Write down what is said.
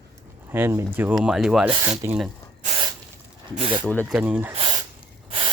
Ayan, medyo maaliwalas na tingnan. Hindi katulad kanina.